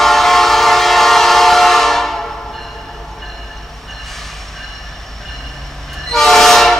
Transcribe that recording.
(no speech)